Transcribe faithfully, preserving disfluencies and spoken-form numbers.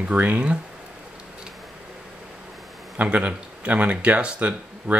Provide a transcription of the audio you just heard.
Green. I'm gonna I'm gonna guess that red.